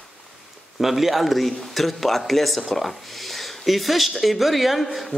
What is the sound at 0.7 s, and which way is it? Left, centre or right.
A man's voice, centre.